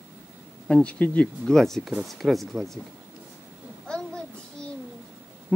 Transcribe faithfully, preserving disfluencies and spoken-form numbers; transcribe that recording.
Анечка, иди глазик крась, крась глазик. Он будет синий.